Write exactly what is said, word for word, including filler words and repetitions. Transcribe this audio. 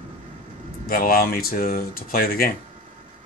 that allow me to, to play the game.